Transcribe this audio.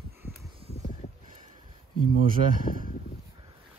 I może.